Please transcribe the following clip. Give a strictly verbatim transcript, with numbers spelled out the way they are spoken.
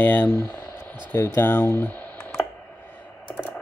A M. Let's go down.